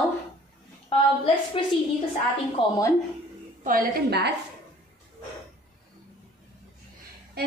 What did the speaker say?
Let's proceed dito sa ating common toilet and bath.